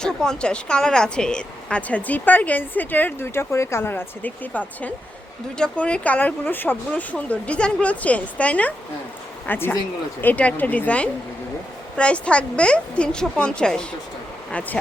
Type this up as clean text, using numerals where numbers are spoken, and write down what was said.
50 colour আছে। আচ্ছা, zipper গেঞ্জি সেটের দুইটা করে কালার আছে, দেখতেই পাচ্ছেন। দুইটা করে কালারগুলো সবগুলো সুন্দর, ডিজাইনগুলো চেঞ্জ, তাই না? হ্যাঁ। আচ্ছা, এটা একটা ডিজাইন। প্রাইস থাকবে 350। আচ্ছা।